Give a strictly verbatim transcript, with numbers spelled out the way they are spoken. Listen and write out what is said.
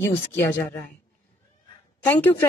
Use किया जा रहा है। Thank you friends.